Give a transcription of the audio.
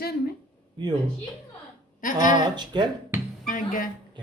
Mi? Yok. Aa, aç gel. Ha, gel.